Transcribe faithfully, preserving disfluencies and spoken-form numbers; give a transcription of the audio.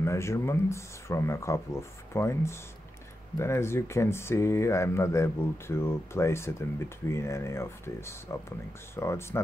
Measurements from a couple of points. Then, as you can see, I'm not able to place it in between any of these openings, so it's not.